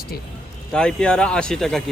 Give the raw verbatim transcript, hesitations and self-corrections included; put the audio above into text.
টাই পেয়ারা আশি টাকা।